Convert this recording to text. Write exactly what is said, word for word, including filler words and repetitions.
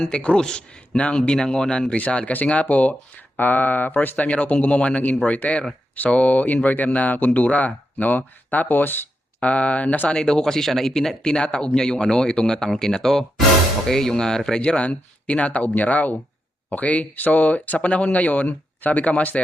Cruz ng Binangonan, Rizal. Kasi nga po, ah, first time niya raw pong gumawa ng inverter. So, inverter na Condura, no? Tapos, ah, nasanay daw ho kasi siya na ipina- tinataob niya yung ano, itong ah, tangke na to. Okay, yung ah, refrigerant, tinataob niya raw. Okay? So, sa panahon ngayon, sabi ka Master,